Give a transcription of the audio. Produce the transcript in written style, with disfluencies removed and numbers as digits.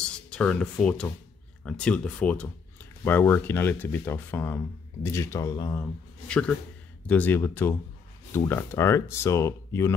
Turn the photo and tilt the photo by working a little bit of digital trickery. It was able to do that. All right, so you know.